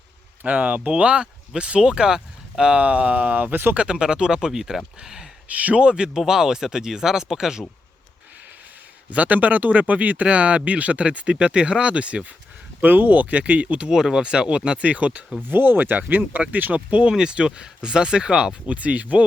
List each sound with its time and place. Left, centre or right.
0.4 s speech: right
3.5 s speech: right
3.8 s speech: centre
5.5 s speech: right
6.1 s speech: centre
9.0 s speech: right
12.8 s speech: right
13.9 s speech: centre; by 15.2 s right
15.4 s speech: right
17.1 s speech: centre
18.8 s speech: right